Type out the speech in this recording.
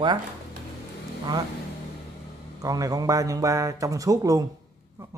Quá. Đó. Con này con 3 x 3 trong suốt luôn.